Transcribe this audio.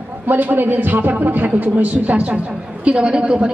मैले कुनै दिन झापड पनि खाएको छु, म स्वीकार्छु, किनभने त्यो पनि।